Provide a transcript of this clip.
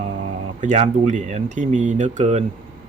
พยายามดูเหรียญที่มีเนื้อเกิน